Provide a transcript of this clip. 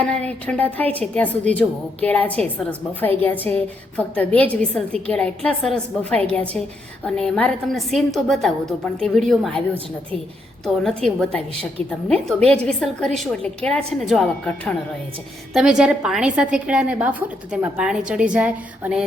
ઠંડા થાય છે ત્યાં સુધી જુઓ, કેળા છે સરસ બફાઈ ગયા છે. ફક્ત બે જ વિસલથી કેળા એટલા સરસ બફાઈ ગયા છે. અને મારે તમને સીન તો બતાવવો હતો, પણ તે વિડીયોમાં આવ્યો જ નથી, તો નથી હું બતાવી શકી તમને. તો બે જ વિસલ કરીશું એટલે કેળા છે ને જો આવા કઠણ રહે છે. તમે જ્યારે પાણી સાથે કેળાને બાફો ને તો તેમાં પાણી ચડી જાય અને